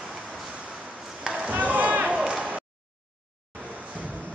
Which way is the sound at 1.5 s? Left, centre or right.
Right.